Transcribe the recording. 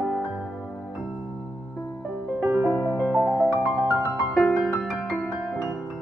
(no speech)